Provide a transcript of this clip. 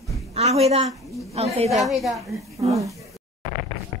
安徽的。安徽的。安徽的。嗯。